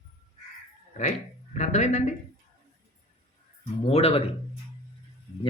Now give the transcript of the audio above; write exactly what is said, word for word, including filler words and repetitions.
Right? ఇప్పుడు అర్థమైందండి? మూడవది.